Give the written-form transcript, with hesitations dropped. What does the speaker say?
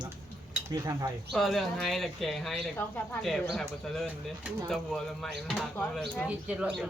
มีทางไทย ก็เรื่องไห้แหละแก่ไห้แหละ 2-3 พัน แก่ไปหาบัตเตอร์เลินเด้เจ้าบัวแล้วไม่มันหักลงเลย 700